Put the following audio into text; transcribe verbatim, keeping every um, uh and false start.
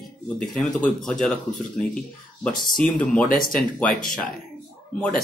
वो दिखने में तो कोई बहुत ज़्यादा खूबसूरत नहीं थी, but seemed modest and quite shy. Modest.